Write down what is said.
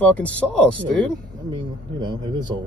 Fucking sauce, dude. I mean, you know, it is a